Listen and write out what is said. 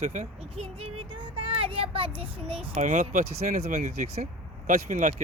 Efe? İkinci videoda Arya bahçesinde işleyeceğim. Hayvanat bahçesine ne zaman gideceksin? Kaç bin like?